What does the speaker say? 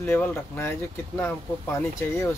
Level रखना है, जो कितना हमको पानी चाहिए।